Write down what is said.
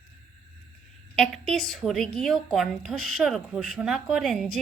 একটি স্বর্গীয় কণ্ঠস্বর ঘোষণা করেন যে।